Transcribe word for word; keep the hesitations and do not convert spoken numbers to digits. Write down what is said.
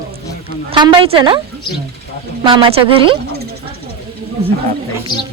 थांबायचं ना मामाच्या घरी?